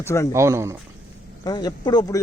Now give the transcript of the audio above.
చూడండి. అవునవును. ఎప్పుడు ఇప్పుడు.